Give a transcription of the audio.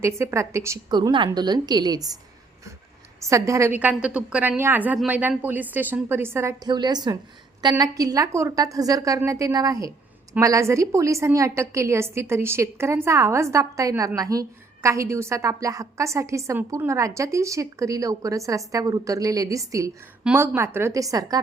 जनतेचे प्रात्यक्षिक करून आंदोलन केलेच. सध्या रविकांत तुपकरांनी आझाद मैदान पोलीस स्टेशन परिसरात ठेवले असून त्यांना किल्ला कोर्टात हजर करण्यात येणार आहे. मला जरी पोलिसांनी अटक केली असली तरी शेतकऱ्यांचा आवाज दाबता येणार नाही. काही दिवसात आपल्या हक्कासाठी संपूर्ण राज्यातील शेतकरी लवकरच रस्त्यावर उतरलेले दिसतील. मग मात्र ते सरकार.